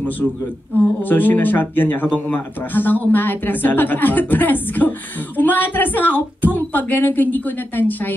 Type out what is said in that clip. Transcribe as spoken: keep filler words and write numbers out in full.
Sumusugod. Oo. So, sinashotgun niya habang umaatras. Habang umaatras. Sa Naglalakad pa. Pag-atras ko, umaatras na ako, pum, pag ganun ko, hindi ko natansya.